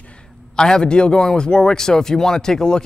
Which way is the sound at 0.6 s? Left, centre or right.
Centre.